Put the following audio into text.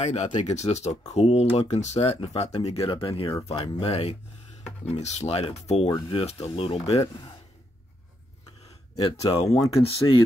I think it's just a cool looking set. In fact, let me get up in here if I may. Let me slide it forward just a little bit. One can see